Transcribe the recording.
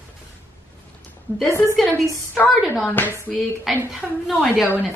This is gonna be started on this week. I have no idea when it